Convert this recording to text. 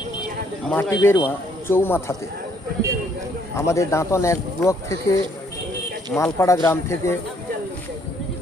মাটিবেরুয়া চৌমাথাতে। আমাদের দাঁতন এক ব্লক থেকে মালপাড়া গ্রাম থেকে।